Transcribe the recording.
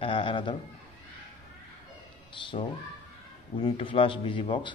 another. So we need to flash BusyBox.